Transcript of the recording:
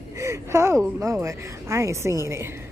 Oh Lord, I ain't seen it.